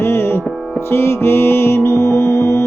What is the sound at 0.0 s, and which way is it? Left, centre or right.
Music, left.